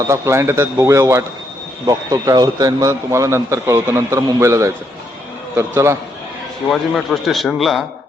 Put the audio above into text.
आता क्लायंट येतात, बघूया वाट बघतो काय होतं आणि मग तुम्हाला नंतर कळवतो. नंतर मुंबईला जायचं. तर चला, शिवाजी मेट्रो स्टेशनला.